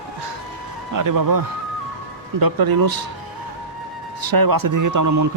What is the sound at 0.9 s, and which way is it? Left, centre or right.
A man's voice, right.